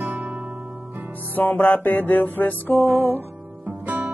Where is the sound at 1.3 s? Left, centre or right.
Left.